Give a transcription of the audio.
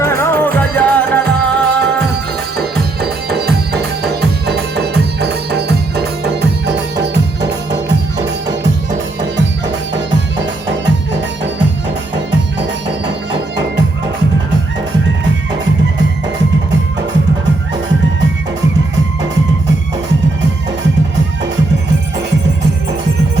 Gajanana.